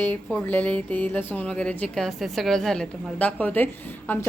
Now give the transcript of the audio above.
फोडलेले ते लसूण वगैरे जे काय असते सगळं झालं, तुम्हाला दाखवते. आमच्या.